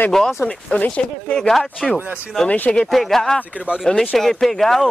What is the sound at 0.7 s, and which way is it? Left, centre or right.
Speech, left.